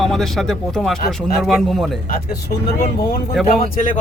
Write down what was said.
আমাদের সাথে প্রথম আসলো সুন্দরবন ভ্রমণে। আজকে সুন্দরবন ভ্রমণ করতে এবং আমার ছেলে।